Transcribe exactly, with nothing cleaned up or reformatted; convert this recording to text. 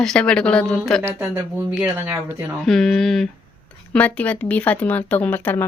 ಅಷ್ಟೇ ಬೇಡ್ಕೊಳ್ಳೋದು. ಇಲ್ಲತ್ತಂದ್ರ ಭೂಮಿಗೆ ಇಳ್ದಂಗ ಆಗ್ಬಿಡ್ತೀವಿ ನಾವು. ಹ್ಮ್ ಮತ್ ಇವತ್ತು ಬಿ ಫಾತಿಮಾ ತಗೊಂಬರ್ತಾರ.